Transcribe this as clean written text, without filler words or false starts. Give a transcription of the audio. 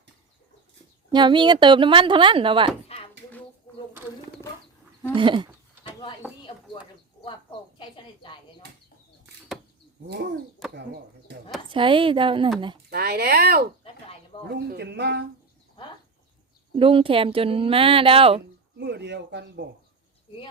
อย่ามีเงินเติมน้ำมันเท่านั้นเนาะว่ะ ถามกูดูกูลงกูนึกว่า อันว่าอีนี่เอาบัวว่าพอใช้ฉันได้จ่ายเลยเนาะ โอ้ยกล่าวว่าเจ้า ใช้แล้วนั่นแหละ ตายแล้ว แล้วจ่ายแล้วบอก ลุงจนมา ลุงแคมจนมาแล้ว เมื่อเดียวกันบ่